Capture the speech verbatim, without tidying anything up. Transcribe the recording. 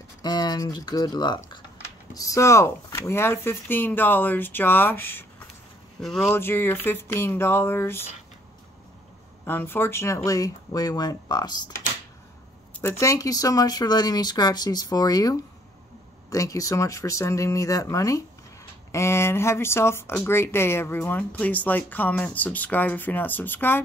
And good luck. So, we had fifteen dollars, Josh. We rolled you your fifteen dollars. Unfortunately, we went bust. But thank you so much for letting me scratch these for you. Thank you so much for sending me that money. And have yourself a great day, everyone. Please like, comment, subscribe if you're not subscribed.